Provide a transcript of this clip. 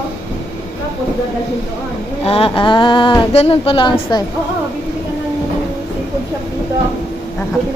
Tapos dadalhin doon. Ganun pala ang style. Oo, bibili ka ng seafood shop dito. Bibili.